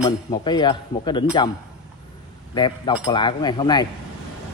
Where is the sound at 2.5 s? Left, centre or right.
Centre.